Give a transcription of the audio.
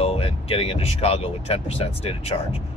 and getting into Chicago with 10% state of charge.